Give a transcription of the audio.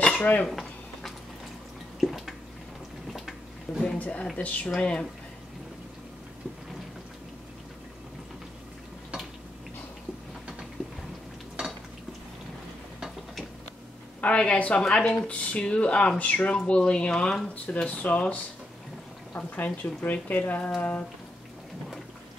Shrimp. We're going to add the shrimp. Alright guys, so I'm adding 2 shrimp bouillon to the sauce. I'm trying to break it up.